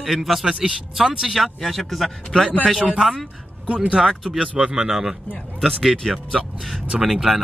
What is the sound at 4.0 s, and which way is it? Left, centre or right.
Speech, centre.